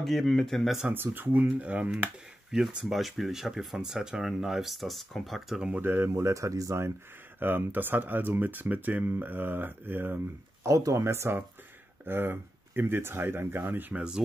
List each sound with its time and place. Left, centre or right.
0.0 s speech: centre
0.8 s speech: right
2.5 s speech: centre
5.8 s speech: right
6.2 s speech: right
7.3 s speech: right
10.6 s speech: right
13.9 s speech: centre